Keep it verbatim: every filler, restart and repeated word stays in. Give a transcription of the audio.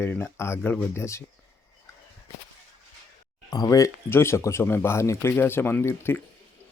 કરીને આગળ વધ્યા છે. હવે જોઈ શકો છો, અમે બહાર નીકળી ગયા છે મંદિરથી.